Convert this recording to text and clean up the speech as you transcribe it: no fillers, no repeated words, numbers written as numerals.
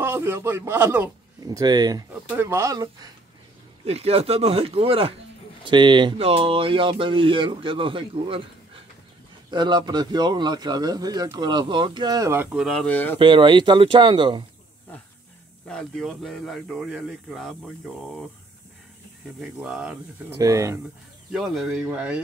Yo estoy malo. Sí. Yo estoy malo. Y que esto no se cura. Sí. No, ya me dijeron que no se cura. Es la presión, la cabeza y el corazón que va a curar eso. Pero ahí está luchando. Al Dios le dé la gloria, le clamo yo. Que me guarde, hermano. Yo le digo a ella.